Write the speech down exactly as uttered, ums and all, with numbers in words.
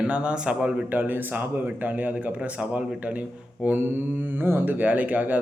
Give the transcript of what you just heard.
என்ன தான் சவால் விட்டாலையும் சாபம் விட்டாலையும் அதுக்கப்புறம் சவால் விட்டாலையும் ஒன்றும் வந்து வேலைக்காக.